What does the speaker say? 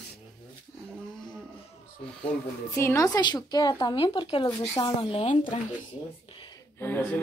Es un polvo. Si no se chuquea también porque los gusanos le entran. Pues sí. Bueno, así.